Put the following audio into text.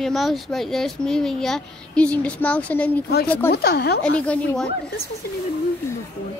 Your mouse right there is moving, yeah, using this mouse, and then you can click on what the hell? Any gun you want. What? This wasn't even moving before.